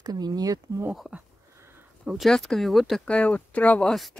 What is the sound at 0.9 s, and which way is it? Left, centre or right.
Speech, centre.